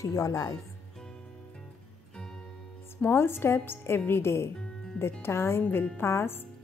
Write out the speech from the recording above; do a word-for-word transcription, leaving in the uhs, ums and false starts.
To your life. Small steps every day. The time will pass.